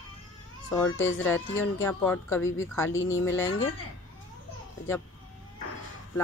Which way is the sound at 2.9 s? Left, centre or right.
Left.